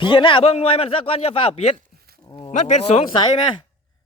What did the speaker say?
พิจารณาเบิ่งหน่วยมันซะก่อนอย่าฟ้าวปิด มันเป็นสงสัยไหม